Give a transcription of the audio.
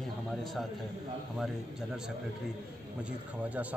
हमारे साथ है हमारे जनरल सेक्रेटरी मजीद खवाजा।